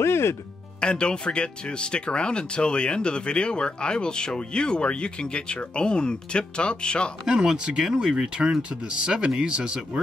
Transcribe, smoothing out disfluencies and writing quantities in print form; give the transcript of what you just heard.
Lid. And don't forget to stick around until the end of the video where I will show you where you can get your own TipTop shop. And once again, we return to the 70s, as it were.